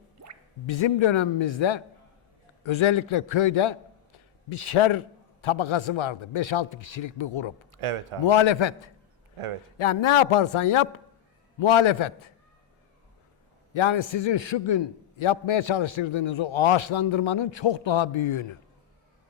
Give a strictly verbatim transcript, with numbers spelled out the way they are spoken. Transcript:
Bizim dönemimizde özellikle köyde bir şer tabakası vardı. beş altı kişilik bir grup. Evet abi. Muhalefet. Evet. Yani ne yaparsan yap muhalefet. Yani sizin şu gün yapmaya çalıştırdığınız o ağaçlandırmanın çok daha büyüğünü.